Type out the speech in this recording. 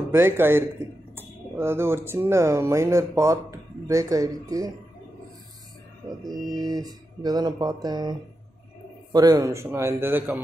Break ஆகிருக்கு. அதாவது ஒரு சின்ன minor part break ஆகிருக்கு. அது இங்கே தான் நான் பார்த்தேன். ஒரே ஒரு நிமிஷம், நான் இந்த இதை.